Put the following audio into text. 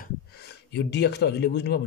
यो dx त हजुरले बुझ्नुभयो।